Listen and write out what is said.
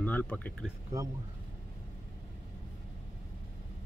Para que crezcamos.